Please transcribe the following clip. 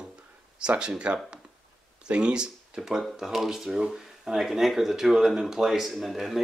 suction cup thingies to put the hose through, and I can anchor the two of them in place, and then to